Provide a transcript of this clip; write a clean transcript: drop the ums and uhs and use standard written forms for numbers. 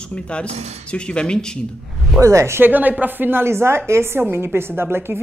Comentários se eu estiver mentindo. Pois é, chegando aí para finalizar, esse é o mini PC da Blackview.